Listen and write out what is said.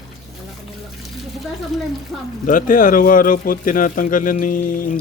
Hugasan mo lang yung mukha mo. Dati araw-araw po tinatanggalan ni.